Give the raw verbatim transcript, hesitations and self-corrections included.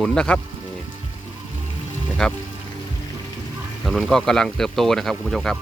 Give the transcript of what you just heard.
นุนนะครับนี่ นะครับ ขนุนก็กำลังเติบโตนะครับคุณผู้ชมครับ